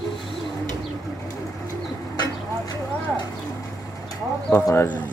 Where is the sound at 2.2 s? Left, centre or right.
Left.